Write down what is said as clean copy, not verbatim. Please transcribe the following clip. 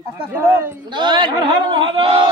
Har Har Mahadev.